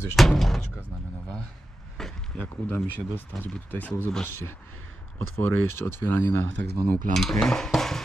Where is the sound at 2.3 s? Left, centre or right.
Left.